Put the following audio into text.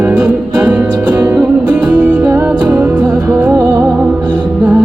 아닌 척해도 네가 좋다고. 나.